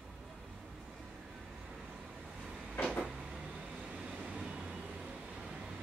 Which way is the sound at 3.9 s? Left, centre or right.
Right.